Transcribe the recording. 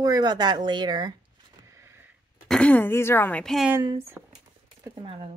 Worry about that later. These are all my pens. Put them out of the